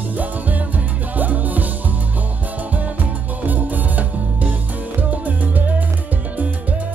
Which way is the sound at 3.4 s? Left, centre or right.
Right.